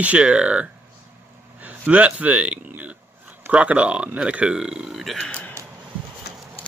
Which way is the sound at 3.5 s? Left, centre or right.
Centre.